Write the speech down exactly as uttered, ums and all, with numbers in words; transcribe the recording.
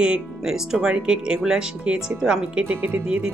Cake, strawberry cake এগুলা শিখিয়েছি। তো আমি কেটে কেটে দিয়ে দিচ্ছি।